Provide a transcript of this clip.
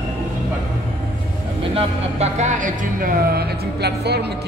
Maintenant, PACA est une plateforme qui